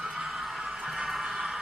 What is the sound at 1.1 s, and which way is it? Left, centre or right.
Music, centre.